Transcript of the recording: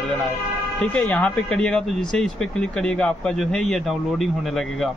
देना है, ठीक है। यहाँ पे करिएगा तो जैसे इस पर क्लिक करिएगा आपका जो है ये डाउनलोडिंग होने लगेगा।